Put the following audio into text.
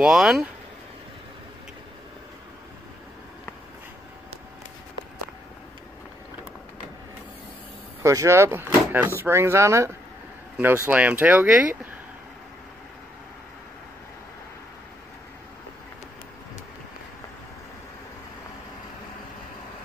One. Push up, has springs on it, no slam tailgate.